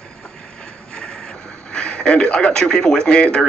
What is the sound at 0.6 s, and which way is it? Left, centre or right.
A man's voice, centre.